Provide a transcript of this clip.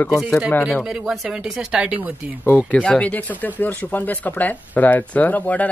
Concept में आने मेरी 170 से स्टार्टिंग होती है। Okay sir. आप ये देख सकते हो pure chiffon base कपड़ा है। Right sir. पूरा बॉर्डर।